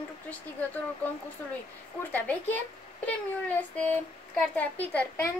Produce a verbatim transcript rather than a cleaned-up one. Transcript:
Pentru câștigătorul concursului Curtea Veche, premiul este cartea Peter Pan.